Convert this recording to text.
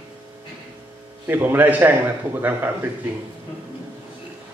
นี่ผมไม่ได้แช่งนะพูดตามความเป็นจริง